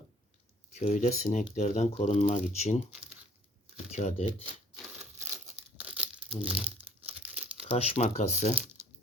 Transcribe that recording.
Köyde sineklerden korunmak için 2 adet. Bu ne? Kaş makası.